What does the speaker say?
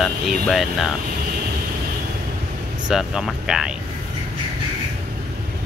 IBN, sên có mắt cài.